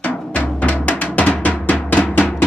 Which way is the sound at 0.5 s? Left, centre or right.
Left.